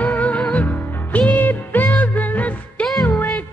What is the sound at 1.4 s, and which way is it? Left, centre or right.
Music, left.